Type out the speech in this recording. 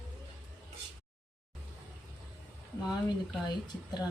ಮಾವಿನಕಾಯಿ ಚಿತ್ರಾನ್ನ.